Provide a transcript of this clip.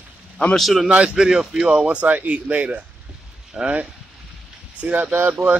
I'm gonna shoot a nice video for you all once I eat later. All right. See that bad boy?